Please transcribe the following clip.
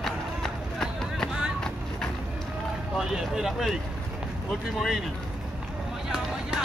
Oye, mira, wey, último inning.